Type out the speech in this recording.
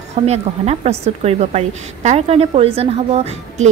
অসমীয়া গহনা প্ৰস্তুত কৰিব পাৰি। তাৰ কাৰণে প্ৰয়োজন হ'ব ক্লে।